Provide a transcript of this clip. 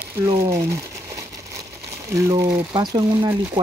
Lo paso en una licuadora.